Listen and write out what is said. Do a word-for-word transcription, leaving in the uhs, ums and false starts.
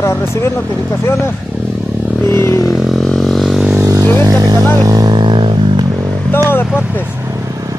Para recibir notificaciones y suscribirte a mi canal Todo Deportes.